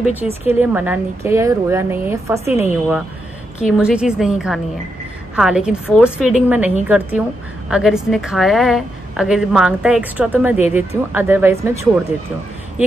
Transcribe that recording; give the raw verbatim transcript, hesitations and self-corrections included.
भी चीज़ के लिए मना नहीं किया या रोया नहीं है या फंसी नहीं हुआ कि मुझे चीज़ नहीं खानी है। हाँ, लेकिन फोर्स फीडिंग मैं नहीं करती हूँ। अगर इसने खाया है, अगर मांगता है एक्स्ट्रा तो मैं दे देती हूँ, अदरवाइज़ मैं छोड़ देती हूँ। ये।